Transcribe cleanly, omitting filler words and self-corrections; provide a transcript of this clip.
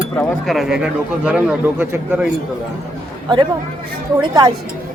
प्रवास करायचा आहे का? डोकं गरम झालं, डोकं चक्कर येईल तुला. अरे बाप, थोडी काळजी.